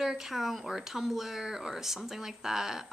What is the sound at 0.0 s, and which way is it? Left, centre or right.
Speech, centre.